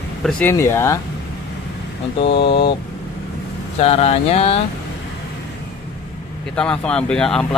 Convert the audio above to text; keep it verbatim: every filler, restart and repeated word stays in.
Bersihin ya. Untuk caranya kita langsung ambil amplas.